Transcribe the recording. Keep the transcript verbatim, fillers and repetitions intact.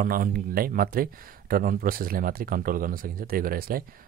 अनलाई मात्रै, turn on प्रोसेसलाई मात्रै control गर्न सकिन्छ। त्यही भएर यसलाई।